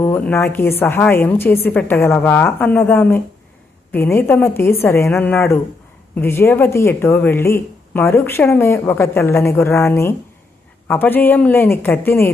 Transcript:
నాకీ సహాయం చేసి పెట్టగలవా అన్నదామె. వినీతమతి సరేనన్నాడు. విజయవతి ఎటో వెళ్ళి మరుక్షణమే ఒక తెల్లని గుర్రాన్ని, అపజయం లేని కత్తిని